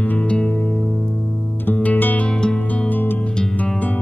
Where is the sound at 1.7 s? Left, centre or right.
Left.